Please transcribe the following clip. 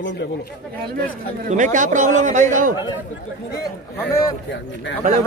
तुम्हें क्या प्रॉब्लम है भाई? जाओ।